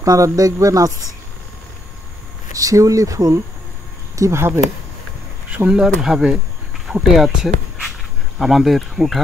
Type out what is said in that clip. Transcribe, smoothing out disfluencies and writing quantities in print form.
আপনারা দেখবেন আজ শিউলি ফুল কিভাবে সুন্দরভাবে ফুটে আছে আমাদের।